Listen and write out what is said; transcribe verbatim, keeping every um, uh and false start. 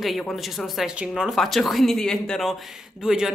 Io quando c'è solo stretching non lo faccio, quindi diventano due giorni.